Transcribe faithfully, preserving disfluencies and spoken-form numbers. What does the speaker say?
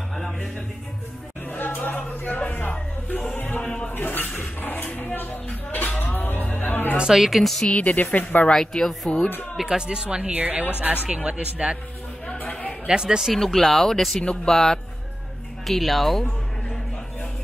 So you can see the different variety of food, because this one here, I was asking what is that? That's the sinuglaw, the sinugba kilaw.